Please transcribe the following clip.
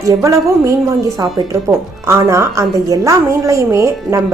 எவ்வளவோ மீன் வாங்கி சாப்பிட்டிருப்போம். ஆனா அந்த எல்லா மீன்லையுமே நம்ம